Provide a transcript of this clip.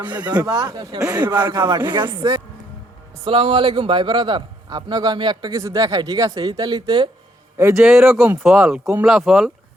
ধরবা, এবার খাবা, ঠিক আছে? আসসালামু আলাইকুম ভাই ব্রাদার, আপনাকে আমি একটা কিছু দেখাই, ঠিক আছে? ইতালিতে এই যে এরকম ফল, কমলা ফল।